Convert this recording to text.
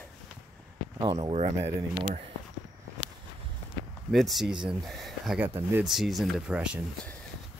I don't know where I'm at anymore. Mid-season. I got the mid-season depression.